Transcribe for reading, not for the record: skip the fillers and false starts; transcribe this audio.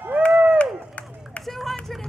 200.